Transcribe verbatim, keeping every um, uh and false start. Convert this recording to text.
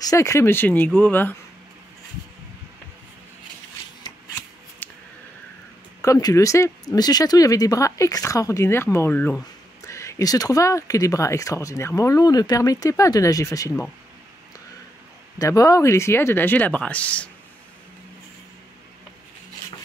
Sacré monsieur Nigaud, va. Comme tu le sais, monsieur Chatouille avait des bras extraordinairement longs. Il se trouva que des bras extraordinairement longs ne permettaient pas de nager facilement. D'abord, il essaya de nager la brasse.